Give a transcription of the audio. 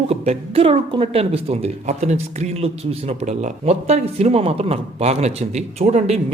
ఒక బెగ్గర అడుక్కున్నట్టే అనిపిస్తుంది అతని స్క్రీన్ లో చూసినప్పుడల్లా. మొత్తానికి సినిమా మాత్రం నాకు బాగా నచ్చింది. చూడండి.